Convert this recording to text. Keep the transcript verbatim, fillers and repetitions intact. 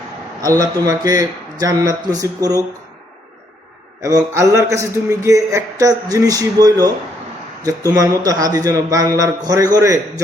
আল্লাহ তোমাকে জান্নাত নসিব করুক এবং আল্লাহর কাছে তুমি গিয়ে একটা জিনিসই বইলো যে তোমার মতো হাদি যেন বাংলার ঘরে ঘরে।